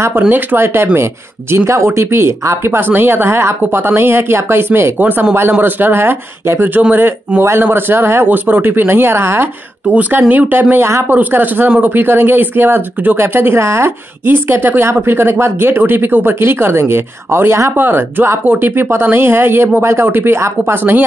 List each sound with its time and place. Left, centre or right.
0.3 s speech: right